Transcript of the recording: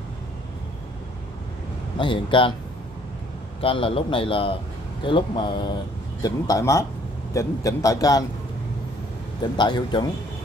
Nó hiện can. Can là lúc này là cái lúc mà chỉnh tải mát, chỉnh tải can, chỉnh tải hiệu chuẩn.